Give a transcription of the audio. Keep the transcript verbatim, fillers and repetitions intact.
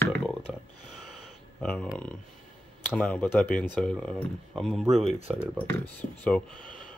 Stuck all the time. Um, now, but that being said, um, I'm really excited about this. So.